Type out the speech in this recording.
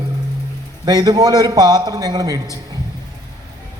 ഇതുപോലെ ഒരു പാത്രം ഞങ്ങൾ മേടിച്ചു.